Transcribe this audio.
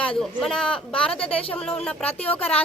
కాదు, మన భారతదేశంలో ఉన్న ప్రతి ఒక్క